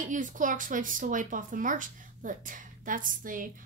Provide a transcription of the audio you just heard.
Use Clorox wipes to wipe off the marks, but that's the